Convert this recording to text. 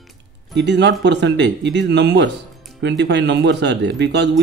It is not percentage, it is numbers. 25 numbers are there because we